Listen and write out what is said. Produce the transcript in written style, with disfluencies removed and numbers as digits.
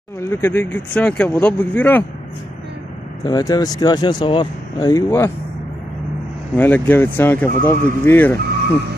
الملوكة دي جبت سمكة أبو ضب كبيرة. طب هاتها بس كده عشان أصور. أيوه مالك جابت سمكة أبو ضب كبيرة.